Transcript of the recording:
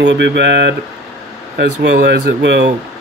Will be bad, as well as it will.